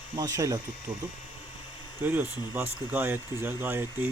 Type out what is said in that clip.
Maşayla tutturdum. Görüyorsunuz baskı gayet güzel, gayet de iyi.